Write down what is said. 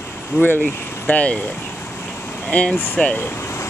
Really bad and sad.